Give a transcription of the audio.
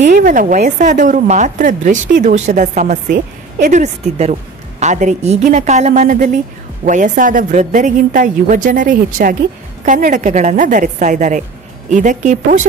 ಕೇವಲ ವಯಸ್ಸಾದವರು ಮಾತ್ರ ದೃಷ್ಟಿದೋಷದ ಸಮಸ್ಯೆ ಎದುರಿಸುತ್ತಿದ್ದರು. ಆದರೆ ಈಗಿನ ಕಾಲಮಾನದಲ್ಲಿ ವಯಸ್ಸಾದ ವೃದ್ಧರಿಗಿಂತ ಯುವ ಜನರೇ ಹೆಚ್ಚಾಗಿ ಕನ್ನಡಕಗಳನ್ನು ಧರಿಸ್ತಾ ಇದ್ದಾರೆ. ಇದಕ್ಕೆ ಪೋಷಕ.